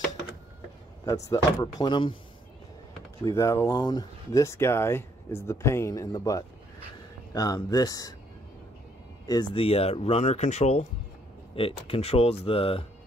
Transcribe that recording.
That's the upper plenum. Leave that alone. This guy is the pain in the butt. This is the runner control. It controls the